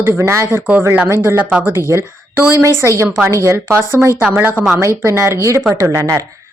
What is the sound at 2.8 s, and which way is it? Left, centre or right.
A woman's voice, right.